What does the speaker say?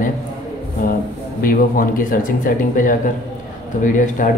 Vivo phone की searching setting पे जाकर। तो वीडियो स्टार्ट।